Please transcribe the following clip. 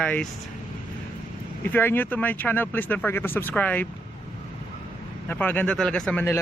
Guys, if you are new to my channel, please don't forget to subscribe. Napakaganda talaga sa Manila.